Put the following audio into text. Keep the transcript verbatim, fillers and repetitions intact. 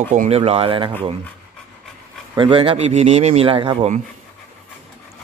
กรงเรียบร้อยแล้วนะครับผม เพื่อนๆครับ อี พี นี้ไม่มีอะไรครับผม